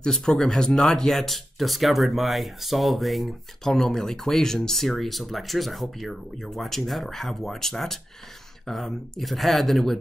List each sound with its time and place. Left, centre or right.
0.0 s speech: centre